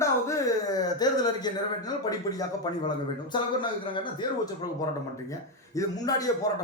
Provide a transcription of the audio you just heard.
ரெண்டாவது, தேர்தல் அறிக்கை நிறைவேற்றினால் படிப்படியாக பணி வழங்க வேண்டும். சில பேர் என்ன கேட்குறாங்கன்னா, தேர்வு வச்ச பிறகு போராட்டம் பண்ணுறீங்க, இது முன்னாடியே போராட்டம்.